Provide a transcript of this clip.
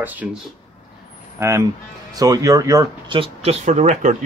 Questions. So you're just for the record,